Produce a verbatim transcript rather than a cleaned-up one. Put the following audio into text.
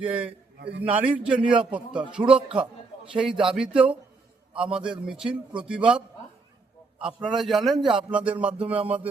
যে নারীর যে নিরাপত্তা, সুরক্ষা, সেই দাবিতেও আমাদের মিছিল, প্রতিবাদ। আপনারা জানেন যে আপনাদের মাধ্যমে আমাদের।